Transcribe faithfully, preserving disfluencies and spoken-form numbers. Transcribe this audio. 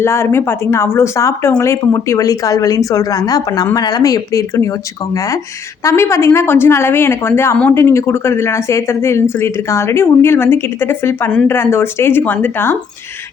எல்லாருமே பார்த்தீங்கன்னா அவ்வளோ சாப்பிட்டவங்களே இப்போ முட்டி வலி கால் வலின்னு சொல்கிறாங்க. அப்போ நம்ம நிலமை எப்படி இருக்குன்னு யோசிச்சுக்கோங்க. தம்பி பார்த்தீங்கன்னா கொஞ்ச நாளாவே எனக்கு வந்து அமௌண்ட்டு நீங்கள் கொடுக்குறது இல்லை, நான் சேர்த்துறதே இல்லைன்னு சொல்லிட்டு இருக்கான். ஆல்ரெடி உண்டியல் வந்து கிட்டத்தட்ட ஃபில் பண்ணுற அந்த ஒரு ஸ்டேஜுக்கு வந்துட்டான்.